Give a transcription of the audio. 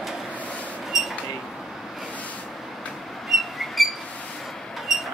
Hey.